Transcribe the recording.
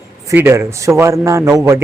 Feeder સવારના 9 વાગ્યા.